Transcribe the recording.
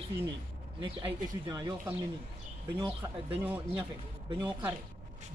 Fii nii nekk ay étudiants yoo xam ne nii dañoo ñafe, dañoo xare.